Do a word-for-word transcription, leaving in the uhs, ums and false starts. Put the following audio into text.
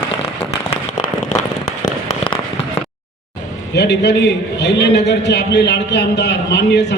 या ठिकाणी अहिल्यानगरचे आपले लाडके आमदार माननीय.